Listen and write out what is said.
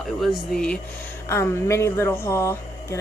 It was the mini little haul.